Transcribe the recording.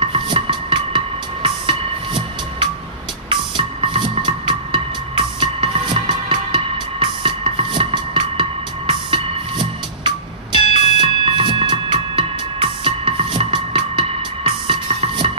(no speech)